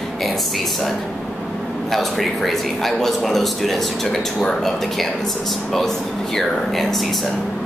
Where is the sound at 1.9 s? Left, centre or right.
Centre.